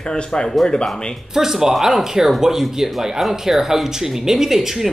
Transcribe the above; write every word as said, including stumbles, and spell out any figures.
Parents probably worried about me. First of all, I don't care what you get. Like, I don't care how you treat me. Maybe they treated